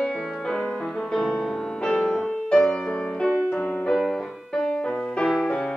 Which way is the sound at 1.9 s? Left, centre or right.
Centre.